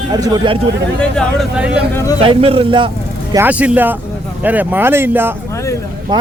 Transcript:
അടിച്ചു പൊട്ടി, അടിച്ചു പൊട്ടി. സൈഡ് മിറർ ഇല്ല, ക്യാഷ് ഇല്ല, മാലയില്ല.